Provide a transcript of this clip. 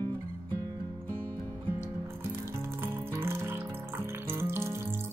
(no speech)